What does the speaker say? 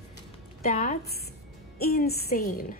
That's insane.